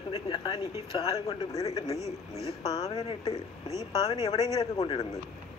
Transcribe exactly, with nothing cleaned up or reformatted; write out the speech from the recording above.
ഞാൻ ഈ സാധനം കൊണ്ട് നീ നീ പാവേനായിട്ട് നീ പാവനെ എവിടെയെങ്കിലുമൊക്കെ കൊണ്ടിടുന്നു.